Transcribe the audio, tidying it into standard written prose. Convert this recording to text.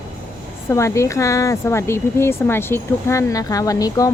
สวัสดีค่ะ สวัสดีพี่ๆสมาชิกทุกท่านนะคะ วันนี้ก็